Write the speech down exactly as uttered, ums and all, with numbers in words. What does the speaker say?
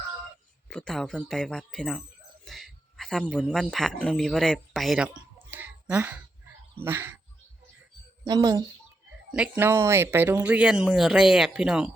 ผู้เฒ่าเพิ่นไปวัดพี่น้อง ทำบุญวันพระน้องมีบ่ได้ไปดอก นะ มานะมึง เล็กน้อยไปโรงเรียนมือแรกพี่น้อง